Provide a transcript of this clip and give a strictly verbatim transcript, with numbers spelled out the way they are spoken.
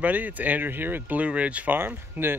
Everybody, it's Andrew here with Blue Ridge Farm.